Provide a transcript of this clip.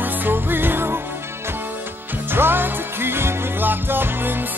So real. I tried to keep it locked up inside.